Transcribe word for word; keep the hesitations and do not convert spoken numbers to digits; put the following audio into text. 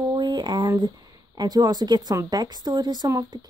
And and to also get some backstory to some of the